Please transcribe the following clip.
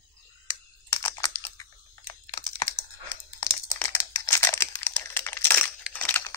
(no speech)